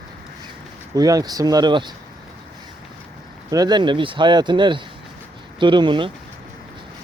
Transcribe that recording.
Uyan kısımları var. Bu nedenle biz hayatın her durumunu